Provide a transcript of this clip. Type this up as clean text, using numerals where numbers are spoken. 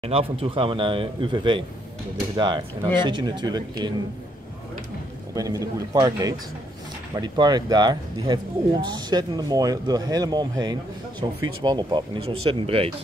En af en toe gaan we naar UVV, dat ligt daar. En dan zit je natuurlijk in, ik weet niet meer hoe het park heet. Maar die park daar, die heeft ontzettend mooi, door helemaal omheen, zo'n fietswandelpad. En die is ontzettend breed.